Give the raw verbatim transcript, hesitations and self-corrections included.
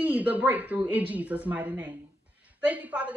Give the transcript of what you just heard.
The breakthrough in Jesus' mighty name. Thank you, Father.